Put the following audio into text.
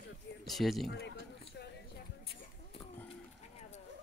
雪景。